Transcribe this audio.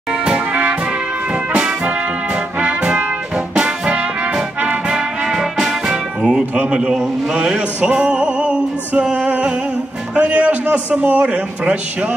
Утомленное солнце нежно с морем прощается.